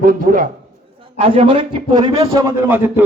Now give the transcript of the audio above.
বন্ধুরা, আজ এমন একটি পরিবেশ আমাদের মাঝে।